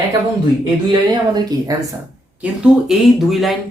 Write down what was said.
1 এবং 2, এই দুই লাইনে আমাদের কি অ্যান্সার। কিন্তু এই দুই লাইন।